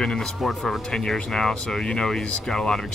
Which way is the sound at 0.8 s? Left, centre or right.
Centre.